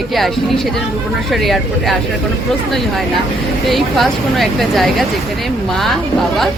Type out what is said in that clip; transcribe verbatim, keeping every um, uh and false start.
আসিনি, সেজন্য ভুবনেশ্বর এয়ারপোর্টে আসার কোনো প্রশ্নই হয় না। তো এই ফার্স্ট কোনো একটা জায়গা যেখানে মা বাবা।